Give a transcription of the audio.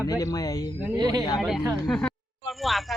એટલે મેં. હું આખા.